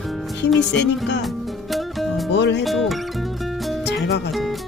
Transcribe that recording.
힘이 세니까 뭘 해도 잘 박아져요.